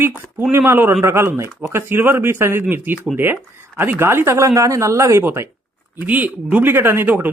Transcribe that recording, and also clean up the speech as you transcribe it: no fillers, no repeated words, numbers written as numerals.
పూర్ణిమలో రెండు రకాలు ఉన్నాయి. ఒక సిల్వర్ బీడ్స్ అనేది మీరు తీసుకుంటే అది గాలి తగలంగానే నల్లగా అయిపోతాయి. ఇది డూప్లికేట్ అనేది ఒకటి.